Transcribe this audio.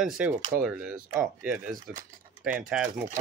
Didn't say what color it is. Oh, yeah, it is the Phantasmal.